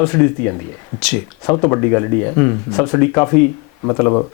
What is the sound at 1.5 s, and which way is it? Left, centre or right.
Speech, left.